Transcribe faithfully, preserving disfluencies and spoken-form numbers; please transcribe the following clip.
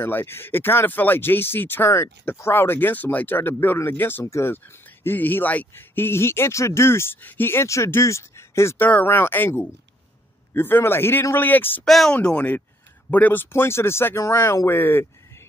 Like, it kind of felt like J C turned the crowd against him, like turned the building against him, because he, he like, he, he introduced, he introduced his third round angle. You feel me? Like, he didn't really expound on it, but it was points of the second round where